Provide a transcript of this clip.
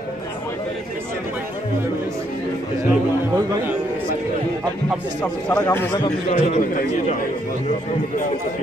अब सारा काम हो गया तो।